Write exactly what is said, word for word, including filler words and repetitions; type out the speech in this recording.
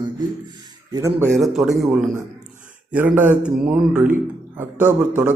நோக்கி இடம்பெயரத் தொடங்கியுள்ளன. இரண்டாயிரத்து மூன்றில் அக்டோபர் தொடக்க.